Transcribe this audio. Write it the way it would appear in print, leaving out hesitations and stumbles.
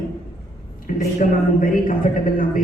And Rekha ma'am very comfortable. Now.